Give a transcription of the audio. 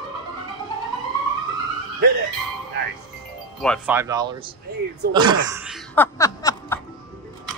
Hit it! Nice. What, $5? Hey, it's a win.